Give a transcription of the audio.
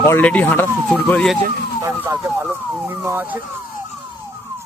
Already হাঁটা শুরু করে দিয়েছে, কারণ কালকে ভালো পূর্ণিমা আছে।